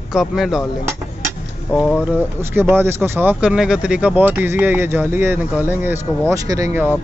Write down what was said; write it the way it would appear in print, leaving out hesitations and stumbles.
Cup में डाल लेंगे। और उसके बाद इसको साफ़ करने का तरीका बहुत इजी है। ये जाली है, निकालेंगे, इसको वॉश करेंगे आप।